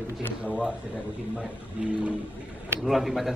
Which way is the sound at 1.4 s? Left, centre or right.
Right.